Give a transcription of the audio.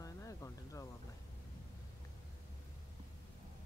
হয় না, কন্টেন্টের অভাব নাই।